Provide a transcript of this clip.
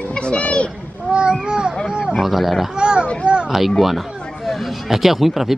Ó, galera, a iguana. É que é ruim pra ver.